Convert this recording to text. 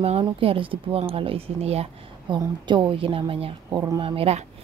Ngono ki harus dibuang kalau isine ya. Hongco iki namanya, kurma merah.